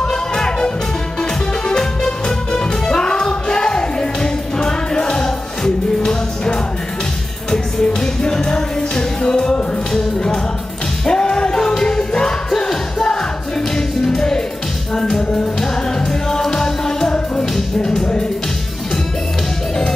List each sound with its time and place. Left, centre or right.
0.0 s music: centre
1.7 s music: left
11.1 s music: centre
16.1 s music: centre